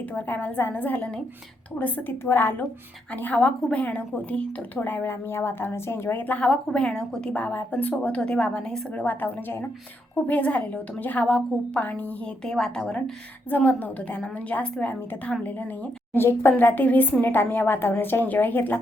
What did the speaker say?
तिथवर काय मला जाणं झालं नाही. थोडंसं तिथवर आलो आणि हवा खूप भयानक होती, तर थोडा वेळ आम्ही या वातावरणाचा एन्जॉय घेतला. हवा खूप भयानक होती, बाबा पण सोबत होते. बाबांना हे सगळं वातावरण जे आहे ना खूप हे झालेलं होतं, म्हणजे हवा खूप, पाणी हे ते वातावरण जमत नव्हतं त्यांना, म्हणजे जास्त वेळ आम्ही इथं थांबलेलं नाही आहे. म्हणजे एक 15 ते 20 मिनिट आम्ही या वातावरणाचा एन्जॉय घेतला.